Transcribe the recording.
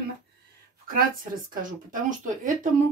Вкратце расскажу, потому что этому